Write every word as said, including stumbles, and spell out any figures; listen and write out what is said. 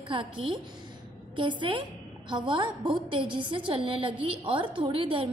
देखा कि कैसे हवा बहुत तेजी से चलने लगी और थोड़ी देर।